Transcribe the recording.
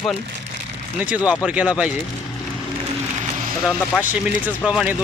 पण निश्चित वापर केला पाहिजे. साधारणतः 500 मिलीचंच प्रमाण आहे.